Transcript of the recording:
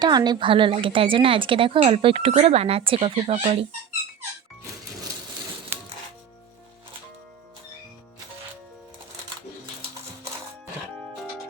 অনেক ভালো লাগে, তাই জন্য আজকে দেখো অল্প একটু করে বানাচ্ছি কফি পকোড়ি।